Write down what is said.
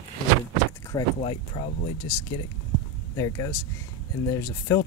The correct light probably, just get it. There it goes. And there's a filter.